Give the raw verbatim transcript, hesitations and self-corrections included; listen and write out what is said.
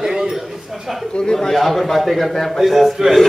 यहाँ पर बातें करते हैं पचास की।